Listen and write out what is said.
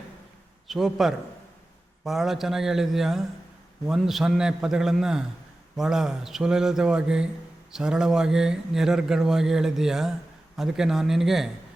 Super, ಭಾಳ ಚೆನ್ನಾಗಿ ಹೇಳಿದೀಯ. 1-0 ಪದಗಳನ್ನು ಭಾಳ ಸುಲಲಿತವಾಗಿ, ಸರಳವಾಗಿ, ನಿರರ್ಗಳವಾಗಿ ಹೇಳಿದ್ದೀಯ. ಅದಕ್ಕೆ ನಾನು ನಿನಗೆ.